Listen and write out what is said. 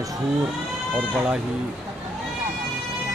मशहूर और बड़ा ही।